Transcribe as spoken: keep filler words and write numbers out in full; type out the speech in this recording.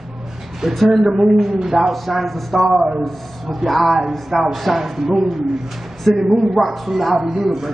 Return the moon that outshines the stars. With your eyes that outshines the moon. Sending moon rocks from the outer universe.